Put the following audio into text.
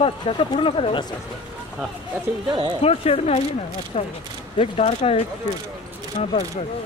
बस, जास्त पुढे नका जाऊ. बस बस, हाँ, अच्छा, इधर है. थोड़ा शेड में आइए ना, अच्छा होगा. एक डार्क है, एक शेड. हाँ, बस बस.